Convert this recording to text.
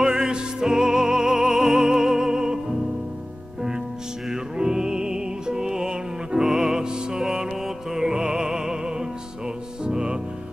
Yksi ruusu on kasvanut laaksossa.